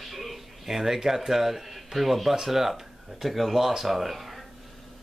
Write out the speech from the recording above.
And it got pretty well busted up. I took a loss on it.